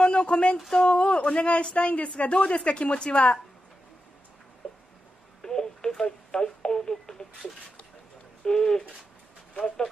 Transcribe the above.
のコメントをお願いしたいんですが、どうですか、気持ちは。もう世界最高の気持ちです。まさ